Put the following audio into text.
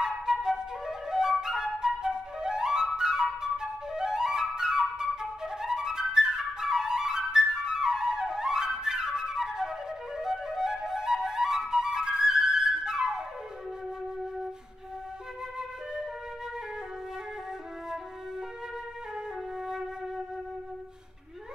(no speech)